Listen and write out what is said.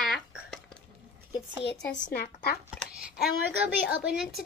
You can see it says snack pack. And we're going to be opening it.